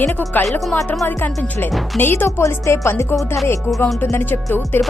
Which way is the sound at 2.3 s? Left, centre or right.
Left.